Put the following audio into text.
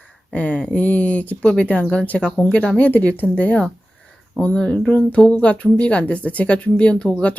예, 이 기법에 대한 건 제가 공개를 한번 해드릴 텐데요. 오늘은 도구가 준비가 안 됐어요. 제가 준비한 도구가.